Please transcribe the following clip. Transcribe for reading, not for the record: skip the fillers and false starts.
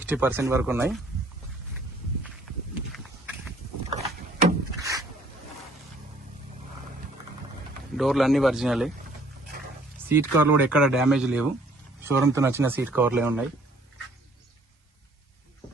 60% వరకు ఉన్నాయి. డోర్లు అన్ని ఒరిజినలే. సీట్ కవర్లు కూడా ఎక్కడ డ్యామేజ్ లేవు. షోరూమ్తో నచ్చిన సీట్ కవర్లే ఉన్నాయి.